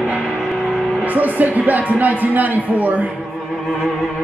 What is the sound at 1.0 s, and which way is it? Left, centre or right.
Music, right.